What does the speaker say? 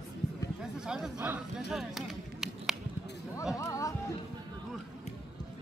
잘했어, 잘했어, 괜찮아, 괜찮아.